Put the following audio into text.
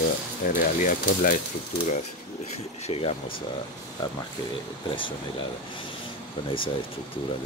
En realidad con la estructura llegamos a más que 3 toneladas con esa estructura.